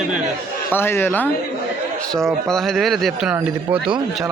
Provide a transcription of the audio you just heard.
15,000. So 15,000 అయితే చెప్తున్నాడు అండి ఇది పోతు. చాలా.